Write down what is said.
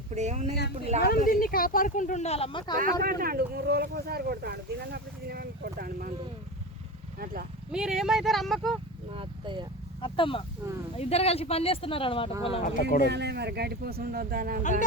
ఇప్పుడు ఏమున్నది ఇప్పుడు? మనం దీన్ని కాపాడుకుంటూ ఉండాలమ్మా, కాపాడుకుంటాడు. 3 రోజులకు ఒకసారి కొడతాడు. తిననప్పుడు తినమని కొడతాడు మందు అట్లా. మీరు ఏమైతారు అమ్మకు? మా అత్తయ్య. అత్తమ్మ. ఇద్దరు కలిసి పని చేస్తున్నారు అనమాట పొలం. మరి గడ్డి పోసి ఉండొద్దా అని.